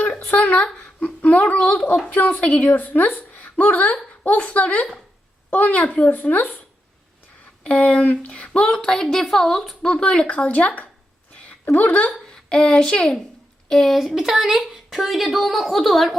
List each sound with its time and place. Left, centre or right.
0.3 s a woman's voice: left
7.6 s a woman's voice: left
8.8 s a woman's voice: centre
9.8 s speech: centre
10.2 s a woman's voice: left
12.0 s speech: centre
13.7 s speech: centre